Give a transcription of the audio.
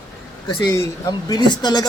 Kasi ang bilis talaga.